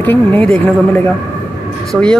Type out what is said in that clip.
नहीं देखने को मिलेगा। सो ये।